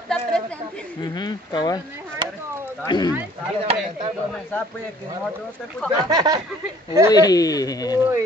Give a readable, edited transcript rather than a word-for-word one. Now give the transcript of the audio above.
Está presente. Cabal. Uy.